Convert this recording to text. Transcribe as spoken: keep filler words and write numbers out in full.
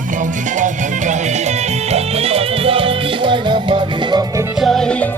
คลองที่กว้างห่างไกล รักมันปากของเราที่ว่ายน้ำมาด้วยความเต็มใจ